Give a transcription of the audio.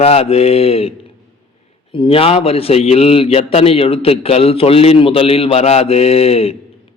வராது? ஞ வரிசையில் எத்தனை எழுத்துக்கள் சொல்லின் முதலில் வராது?